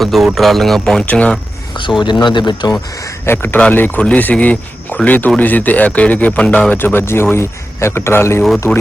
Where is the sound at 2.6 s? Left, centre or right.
Left.